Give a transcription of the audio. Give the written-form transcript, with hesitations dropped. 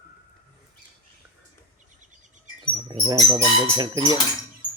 તો આપણે સાંઈ બાબાના દર્શન કરીએ.